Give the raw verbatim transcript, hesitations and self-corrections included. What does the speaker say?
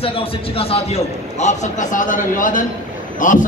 और शिक्षिका साथियों, आप सबका सादर अभिवादन। आप।